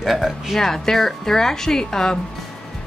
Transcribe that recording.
Edge. Yeah, they're actually.